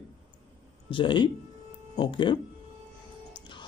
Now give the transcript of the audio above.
যাই। ওকে।